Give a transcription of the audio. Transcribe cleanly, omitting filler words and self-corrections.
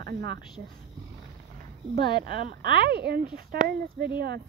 Obnoxious. But I am just starting this video on